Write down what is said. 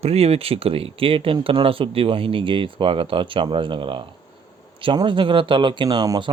ಪ್ರಿಯ ವೀಕ್ಷಕರೇ, K10 Kannada ಸುದ್ದಿವಾಹಿನಿಗೆ ಸ್ವಾಗತ. ಚಾಮರಾಜನಗರ ತಾಲೂಕಿನ.